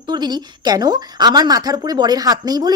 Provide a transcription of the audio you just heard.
উত্তর দিলি, কেন আমার মাথার উপরে বরের হাত নেই বলে?